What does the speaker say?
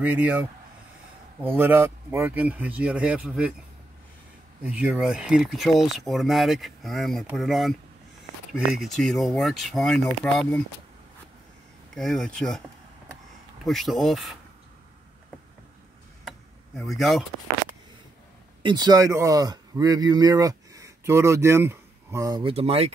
Radio, all lit up, working. Here's the other half of it. Here's your heated controls, automatic. All right, I'm gonna put it on. So here you can see it all works fine, no problem. Okay, let's push the off. There we go. Inside rear view mirror, it's auto dim with the mic.